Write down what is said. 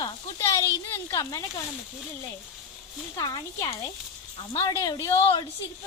കൂട്ടുകാരെ, ഇന്ന് നിങ്ങൾക്ക് അമ്മേനെ കാണാൻ പറ്റൂലല്ലേ? നിങ്ങൾക്ക് കാണിക്കാവേ. അമ്മ അവിടെ എവിടെയോ ഓടിച്ചിരിപ്പ്.